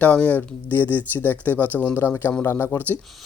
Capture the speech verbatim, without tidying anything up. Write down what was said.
আমি দিয়ে দিচ্ছি। দেখতেই পাচ্ছ বন্ধুরা আমি কেমন রান্না করছি।